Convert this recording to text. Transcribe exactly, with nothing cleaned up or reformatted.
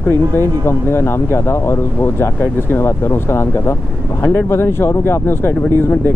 Screen पे कि company का नाम क्या था और वो जैकेट जिसकी मैं बात कर रहा हूँ उसका नाम क्या था। Hundred percent sure हूँ कि आपने उसका एडवर्टीजमेंट देखा।